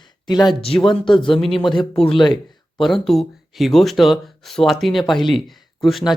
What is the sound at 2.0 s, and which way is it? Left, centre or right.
Speech, left.